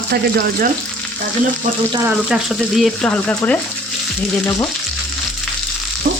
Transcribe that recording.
থাকে জল জল, তার জন্য পটলটা আর আলুটা একসাথে দিয়ে একটু হালকা করে ভেজে নেব।